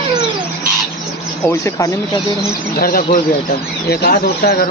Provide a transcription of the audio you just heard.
और इसे खाने में क्या दे रहे हैं? घर का कोई भी आइटम एक आध होता है घर।